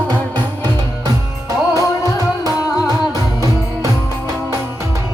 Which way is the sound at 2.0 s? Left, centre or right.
Right.